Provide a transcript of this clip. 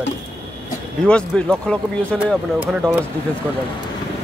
Viewers lakh lakh viewers হলে আপনার ওখানে ডলার ডিফেন্স করবেন।